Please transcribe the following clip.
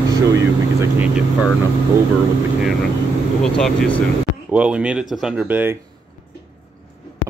Show you because I can't get far enough over with the camera. But we'll talk to you soon. Well, we made it to Thunder Bay.